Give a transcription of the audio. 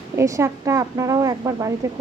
এই শাকটা আপনারাও একবার বাড়িতে।